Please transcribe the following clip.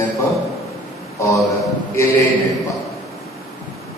Member or a lay member.